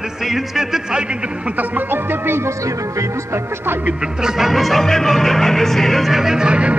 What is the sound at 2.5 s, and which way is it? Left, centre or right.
Music, right.